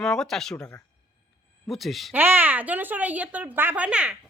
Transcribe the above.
মনে কর 400 টাকা, বুঝছিস? হ্যাঁ, জনেশ্বর ইয়ে তোর বাপ হয় না।